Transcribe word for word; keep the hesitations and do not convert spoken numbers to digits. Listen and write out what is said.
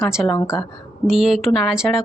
কাঁচা লঙ্কা দিয়ে একটু নাড়াচাড়া।